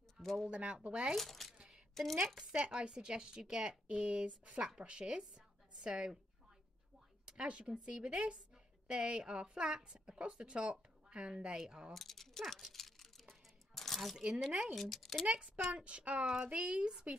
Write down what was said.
Roll them out the way. The next set I suggest you get is flat brushes. So as you can see with this, they are flat across the top and they are flat, as in the name. The next bunch are these.